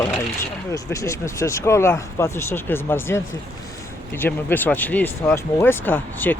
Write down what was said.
Idzie. My już wyszliśmy z przedszkola, Patryś troszkę zmarznięty. Idziemy wysłać list, aż mu łezka cieknie.